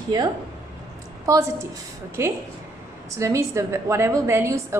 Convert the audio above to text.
Here, positive, okay? So that means the whatever values